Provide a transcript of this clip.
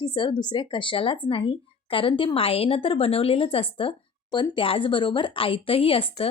Sir दुसऱ्या कशालाच नाही, कारण ते मायेनं तर बनवलेलंच असतं, पण त्याचबरोबर आयतंही असतं.